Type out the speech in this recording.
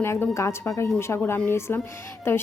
একদম গাছ পাকা হিমসাগর আম নিয়ে এসেছিলাম। তবে।